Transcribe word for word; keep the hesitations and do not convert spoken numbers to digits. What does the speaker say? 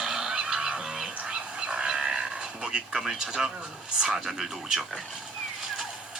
먹잇감을 찾아 사자들도 오죠.